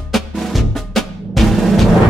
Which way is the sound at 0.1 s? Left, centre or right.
Centre.